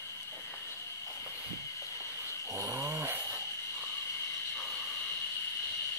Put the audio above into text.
お。